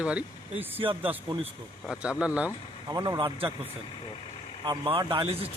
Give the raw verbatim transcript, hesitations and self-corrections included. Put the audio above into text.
বাড়ি? এই সিয়ার দাস কনিষ্ক। আচ্ছা, আপনার নাম? আমার নাম রাজ্জাক হোসেন। আর মা ডায়ালিসিস।